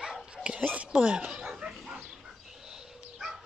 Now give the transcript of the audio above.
Größe.